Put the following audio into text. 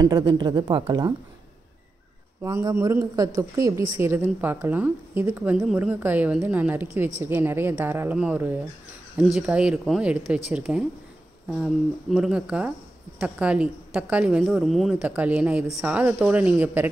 பண்ணுறதுன்றது பார்க்கலாம். வாங்க, முருங்கைக்காய் தொக்கு எப்படி செய்கிறதுன்னு பார்க்கலாம். இதுக்கு வந்து முருங்கைக்காயை வந்து நான் நறுக்கி வச்சுருக்கேன். நிறைய தாராளமாக ஒரு 5 காய் இருக்கும், எடுத்து வச்சுருக்கேன். முருங்கைக்காய், தக்காளி வந்து ஒரு 3 தக்காளி. ஏன்னா இது சாதத்தோடு நீங்கள்.